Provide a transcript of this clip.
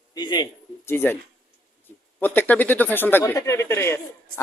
Design. Design. প্রত্যেকটার ভিতরে তো ফ্যাশন থাকবে। প্রত্যেকটার ভিতরেই আছে।